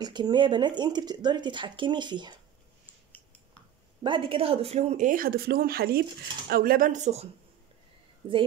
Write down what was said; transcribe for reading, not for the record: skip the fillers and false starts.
الكمية يا بنات انت بتقدري تتحكمي فيها. بعد كده هضيف لهم إيه؟ هضيف لهم حليب أو لبن سخن زي.